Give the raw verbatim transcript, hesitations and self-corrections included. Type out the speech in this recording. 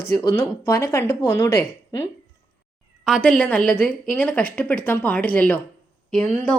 ഒന്ന് ഉപ്പാനെ കണ്ടു പോന്നൂടെ? അതല്ല നല്ലത്, ഇങ്ങനെ കഷ്ടപ്പെടുത്താൻ പാടില്ലല്ലോ. എന്താ?